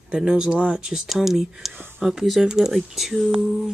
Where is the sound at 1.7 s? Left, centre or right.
Right.